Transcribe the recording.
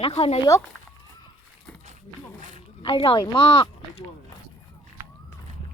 นครนายก อร่อยมาก